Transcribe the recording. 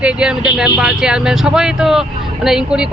এরিয়ার মধ্যে member, chairman সবাই তো মানে ইনকোয়ারি।